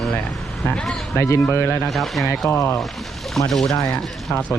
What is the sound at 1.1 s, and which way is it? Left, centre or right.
Speech, left.